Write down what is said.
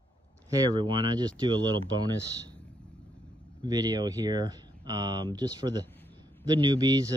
Hey everyone, I just do a little bonus video here, just for the newbies.